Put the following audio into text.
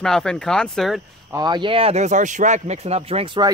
Mouth in concert. Aw, yeah, there's our Shrek mixing up drinks right